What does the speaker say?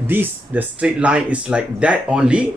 The straight line is like that only.